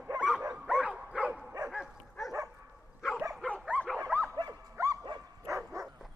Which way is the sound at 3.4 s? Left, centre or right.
Centre.